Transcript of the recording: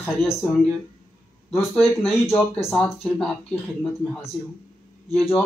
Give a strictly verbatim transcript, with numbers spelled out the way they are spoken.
खैरियत से होंगे। दोस्तों, एक नई जॉब के साथ फिर मैं आपकी खिदमत में हाजिर हूँ। ये जॉब।